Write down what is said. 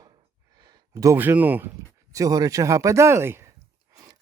Довжину цього рычага педалей.